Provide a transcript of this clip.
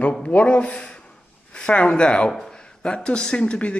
But what I've found out, that does seem to be the